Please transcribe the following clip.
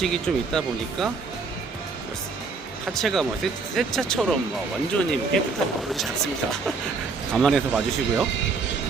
좀 있다 보니까 하체가 뭐 새 차처럼 막 완전히 뭐 깨끗하고 그러지 않습니다. 감안해서 봐주시고요.